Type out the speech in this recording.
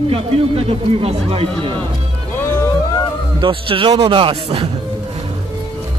Piłka dopływa, słuchajcie. Dostrzeżono nas!